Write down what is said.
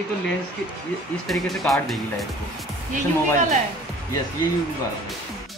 तो लेंस की इस तरीके से काट देगी लाइट को। ये यूवी वाला है? यस, ये यूवी वाला है।